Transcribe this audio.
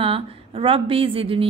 Rabbi zidni.